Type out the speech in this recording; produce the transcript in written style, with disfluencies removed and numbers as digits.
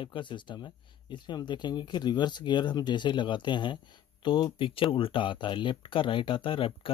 Type का system है। इसमें हम देखेंगे कि रिवर्स गियर हम जैसे ही लगाते हैं तो पिक्चर उल्टा आता है, लेफ्ट का राइट आता है, लेफ्ट का।